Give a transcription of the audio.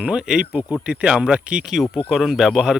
এই পুকুরটিতে আমরা কি কি উপকরণ ব্যবহার